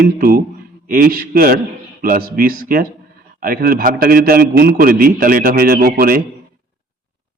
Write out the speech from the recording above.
Into a square plus b square। আর এখানে ভাগটাকে যদি আমি গুণ করে দিই, তাহলে এটা হয়ে যাবে ওপরে।